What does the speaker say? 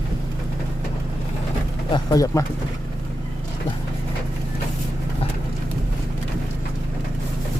อ่ะขยับมา